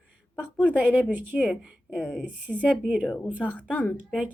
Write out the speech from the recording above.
Bax, burada elə bir ki, sizə bir uzaqdan bəlkə.